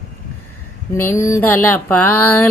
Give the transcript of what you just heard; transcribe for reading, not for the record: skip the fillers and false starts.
నిందల.